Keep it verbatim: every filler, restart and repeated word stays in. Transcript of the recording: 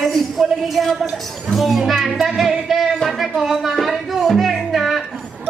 ඉස්කෝලේ ගියාම මට. නැන්දගේ හිතේ මට කොහොම හරි දූ දෙන්න.